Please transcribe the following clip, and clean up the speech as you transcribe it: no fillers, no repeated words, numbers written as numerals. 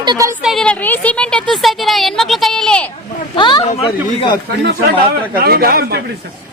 ಕಲಿಸ್ತಾ ಇದೀರಲ್ರಿ, ಸಿಮೆಂಟ್ ಎತ್ತಿಸ್ತಾ ಇದ್ದೀರಾ ಹೆಣ್ಮಕ್ಳ ಕೈಯಲ್ಲಿ, ಆ? ಈಗ 10 ನಿಮಿಷ ಮಾತ್ರ.